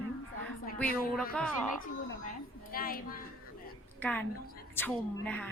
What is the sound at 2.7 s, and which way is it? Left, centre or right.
Speech, left.